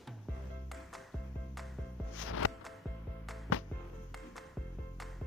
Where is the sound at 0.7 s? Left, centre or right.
Centre.